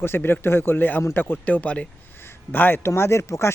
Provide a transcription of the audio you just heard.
করছে, বিরক্ত হয়ে করলে এমনটা করতেও পারে। ভাই, তোমাদের প্রকাশ।